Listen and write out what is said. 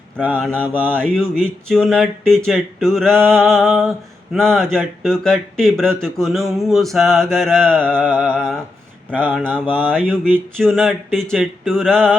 ప్రాణవాయువిచ్చునట్టి చెట్టురా, నా జట్టు కట్టి బ్రతుకు నువ్వు సాగరా. ప్రాణవాయువిచ్చునట్టి చెట్టురా.